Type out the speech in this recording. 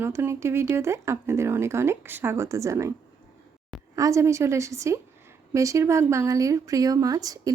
নতুন একটি ভিডিওতে আপনাদের অনেক অনেক স্বাগত জানাই। আজ আমি চলে এসেছি বেশিরভাগ বাঙালির প্রিয় মাছ।